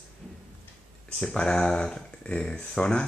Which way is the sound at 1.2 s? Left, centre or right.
Centre.